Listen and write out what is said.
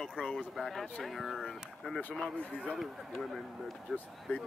Crow was a backup singer, and then there's these other women that just they.